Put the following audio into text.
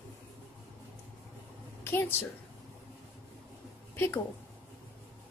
Cancer. Pickle.